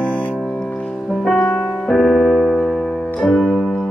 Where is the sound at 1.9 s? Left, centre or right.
Centre.